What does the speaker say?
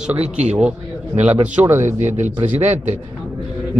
Che il Chievo, nella persona del presidente,